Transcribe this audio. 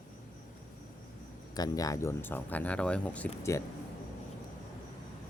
กันยายน 2567